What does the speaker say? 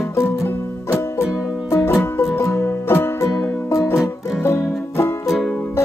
(no speech)